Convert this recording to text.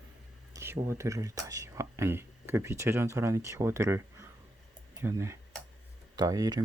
키워드를 다시 아니, 그 빛의 전사라는 키워드를 미안해. 나의 이름.